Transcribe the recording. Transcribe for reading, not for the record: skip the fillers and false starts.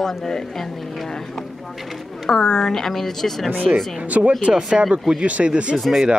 And the urn. I mean, it's just an amazing So what piece. Fabric would you say this is made out